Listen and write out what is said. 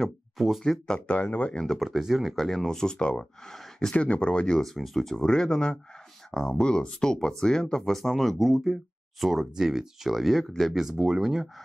После тотального эндопротезирования коленного сустава. Исследование проводилось в институте Вредена. Было 100 пациентов. В основной группе 49 человек для обезболивания.